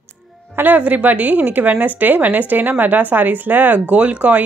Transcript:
Hello everybody, இன்றைக்கி Wednesday. வெனஸ்டேனா Madras சாரீஸில் gold coin.